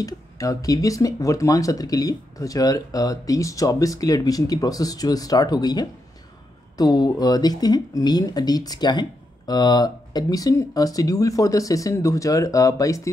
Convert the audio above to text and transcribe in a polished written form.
ठीक है, KVS में वर्तमान सत्र के लिए 2023-24 के लिए एडमिशन की प्रोसेस जो स्टार्ट हो गई है। तो देखते हैं मेन डेट्स क्या हैं। Admission schedule for the session 2022-23।